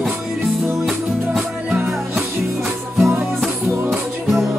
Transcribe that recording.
Eles estão indo trabalhar, a gente faz o som de novo.